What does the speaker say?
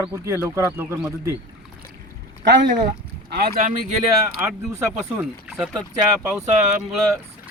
की लवकरात लवकर मदत दे. काय म्हणले दादा? आज आम्ही गेल्या 8 दिवसापासून सततच्या पावसामुळं.